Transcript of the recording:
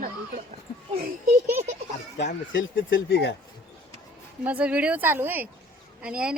अरे काय selfie selfie काय? माझा व्हिडिओ चालू आहे आणि.